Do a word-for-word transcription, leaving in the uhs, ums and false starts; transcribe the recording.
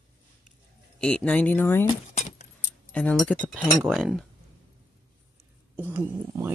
eight ninety-nine. And then look at the penguin. Oh my